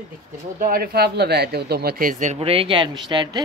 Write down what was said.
Diktim. O da Arif abla verdi o domatesleri. Buraya gelmişlerdi.